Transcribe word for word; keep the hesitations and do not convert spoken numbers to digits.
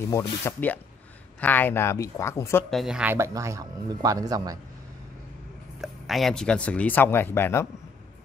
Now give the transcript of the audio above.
Thì một là bị chập điện, hai là bị quá công suất. Đây hai bệnh nó hay hỏng liên quan đến cái dòng này. Anh em chỉ cần xử lý xong này thì bền lắm.